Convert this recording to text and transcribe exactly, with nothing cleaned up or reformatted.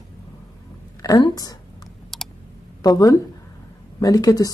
أنت تظل ملكة.